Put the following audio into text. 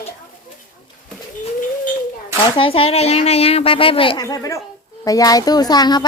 ใช้ได้ยังได้ยัง ไป ไป ไป ไป ไปลูก ไปยายตู้สร้างเขาไป